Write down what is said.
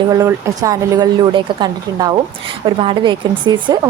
ചാനലുകളിലൂടെയൊക്കെ കണ്ടിട്ടുണ്ടാവും. ഒരുപാട് വേക്കൻസീസ്.